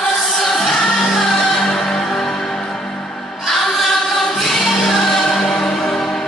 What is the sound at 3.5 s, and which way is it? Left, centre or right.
Music, centre.